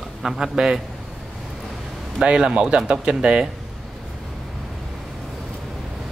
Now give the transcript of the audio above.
5HB. Đây là mẫu giảm tốc chân đế.